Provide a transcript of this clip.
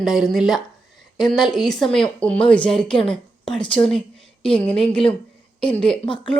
ഉണ്ടായിരുന്നില്ല. എന്നാൽ ഈ സമയം ഉമ്മ വിചാരിക്കാണ്, പഠിച്ചോനെ, എങ്ങനെയെങ്കിലും എന്റെ മക്കളുടെ.